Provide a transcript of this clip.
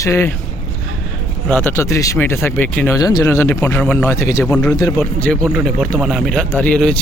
রাত 8টা 30 মিনিটে থাকবে একটি নৌযান, যে নৌযানটি পন্টুন নম্বর 9 থেকে যে পন্টুনে বর্তমানে আমি দাঁড়িয়ে রয়েছি।